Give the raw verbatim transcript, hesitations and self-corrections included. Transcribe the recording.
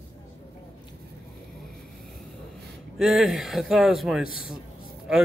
Yay, I thought it was my.